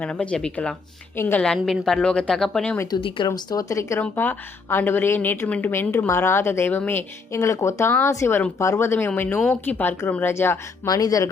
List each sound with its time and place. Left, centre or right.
0.0 s speech: centre
1.1 s a woman's voice: left
1.5 s a woman's voice: centre
1.8 s speech: centre
2.8 s speech: left
3.2 s speech: left
4.1 s a woman's voice: left
7.3 s a woman's voice: left
10.8 s speech: left